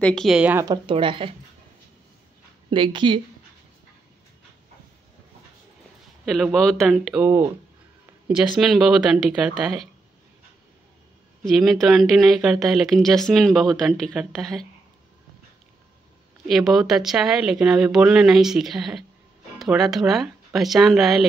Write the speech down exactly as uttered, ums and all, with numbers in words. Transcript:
देखिए यहाँ पर तोड़ा है, देखिए ये लोग बहुत अंट वो जस्मिन बहुत आंटी करता है। जिमी तो आंटी नहीं करता है, लेकिन जस्मिन बहुत आंटी करता है। ये बहुत अच्छा है, लेकिन अभी बोलने नहीं सीखा है, थोड़ा थोड़ा पहचान रहा है।